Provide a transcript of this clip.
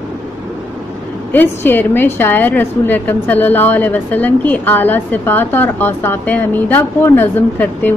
इस शेर में शायर रसूल अकरम सल्लल्लाहु अलैहि वसल्लम की आला सिफ़ात और औसाफ़ हमीदा को नज़्म करते।